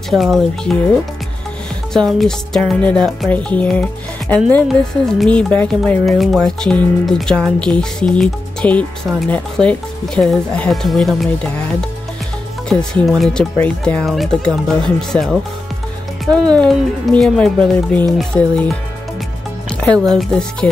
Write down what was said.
To all of you. So I'm just stirring it up right here. And then this is me back in my room watching the John Gacy tapes on Netflix because I had to wait on my dad because he wanted to break down the gumbo himself. And then me and my brother being silly. I love this kid.